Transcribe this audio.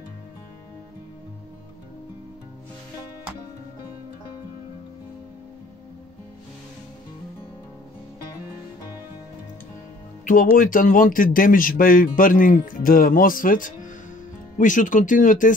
To avoid unwanted damage by burning the MOSFET, we should continue